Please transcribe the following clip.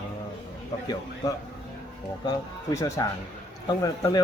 ก็เกี่ยวก็ โอ้ก็ผู้เชี่ยวชาญต้องเรียก